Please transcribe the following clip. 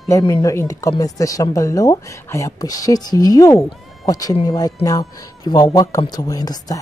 Let me know in the comment section below. I appreciate you watching me right now. You are welcome to Wendell Style.